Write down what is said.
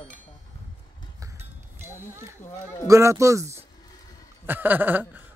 قولها طز.